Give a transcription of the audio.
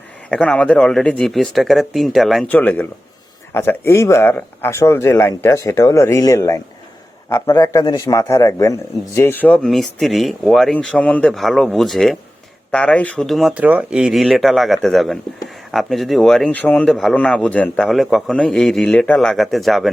এখন আমাদের already GPS ট্র্যাকারের তিনটা লাইন চলে গেল। আচ্ছা, এইবার আসল যে লাইনটা সেটা হলো রিলের লাইন। আপনারা একটা জিনিস মাথায় রাখবেন, যেসব মিস্ত্রি ওয়ারিং সম্বন্ধে ভালো বুঝে তারাই শুধুমাত্র এই রিলেটা লাগাতে যাবেন। আপনি যদি ওয়ারিং সম্বন্ধে ভালো না বুঝেন তাহলে কখনোই এই রিলেটা লাগাতে যাবেন।